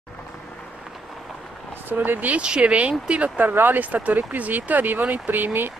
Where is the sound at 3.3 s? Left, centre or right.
Right.